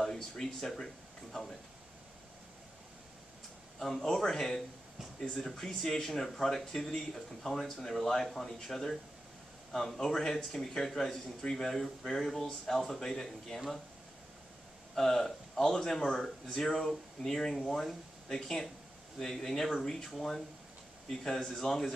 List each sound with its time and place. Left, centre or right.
0.0 s speech: centre
3.8 s speech: centre
15.0 s speech: centre
20.1 s speech: centre